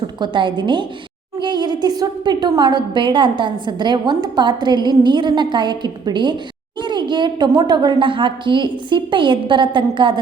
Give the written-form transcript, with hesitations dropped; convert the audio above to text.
ಸುಟ್ಕೋತಾ ಇದ್ದೀನಿ. ನಿಮಗೆ ಈ ರೀತಿ ಸುಟ್ಬಿಟ್ಟು ಮಾಡೋದು ಬೇಡ ಅಂತ ಅನ್ಸಿದ್ರೆ ಒಂದು ಪಾತ್ರೆಯಲ್ಲಿ ನೀರನ್ನು ಕಾಯಕ್ಕಿಟ್ಬಿಡಿ. ನೀರಿಗೆ ಟೊಮೊಟೊಗಳನ್ನ ಹಾಕಿ ಸಿಪ್ಪೆ ಎದ್ದು ಬರೋ ತನಕ.